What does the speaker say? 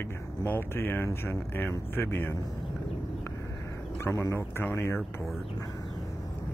Multi-engine amphibian from Anoka County Airport.